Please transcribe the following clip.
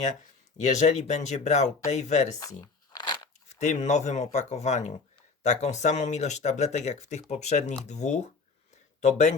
Jeżeli będzie brał tej wersji w tym nowym opakowaniu taką samą ilość tabletek jak w tych poprzednich dwóch, to będzie.